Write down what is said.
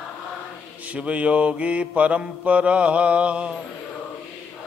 Shivayogi Parampara.